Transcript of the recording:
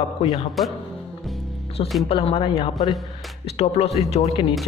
आपको यहाँ पर। सो सिंपल हमारा यहाँ पर स्टॉप लॉस इस जोन के नीचे।